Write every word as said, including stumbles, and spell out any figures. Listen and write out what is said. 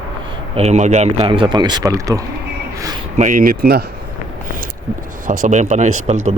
Ay, yung mga gamit namin sa pang-espalto. Mainit na. Sasabayan pa ng espalto.